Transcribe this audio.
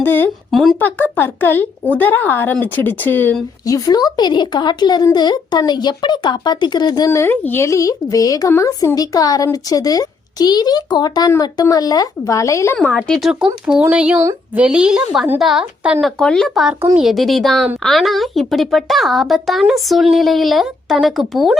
முன்பக்க பற்கள் உதற ஆரம்பிச்சிடுச்சு. இவ்ளோ பெரிய காட்டுல இருந்து தன்னை எப்படி காப்பாத்திக்கிறதுன்னு எலி வேகமா சிந்திக்க ஆரம்பிச்சது. கீரி கோட்டான் மட்டுமல்ல, வலையில மாட்டிட்டு இருக்கும் பூனையும் வெளியில வந்தா தன்னை கொல்ல பார்க்கும் எதிரிதான். ஆனா இப்படிப்பட்ட ஆபத்தான சூழ்நிலையில தனக்கு பூனை